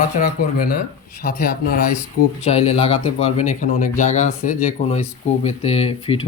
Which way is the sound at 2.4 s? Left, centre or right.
Left.